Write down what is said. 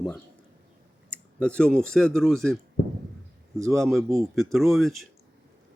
На цьому все, друзі. З вами був Петрович.